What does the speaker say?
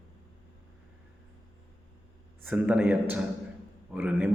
சிந்தனையற்ற ஒரு.